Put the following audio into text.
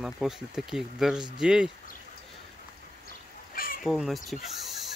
После таких дождей полностью.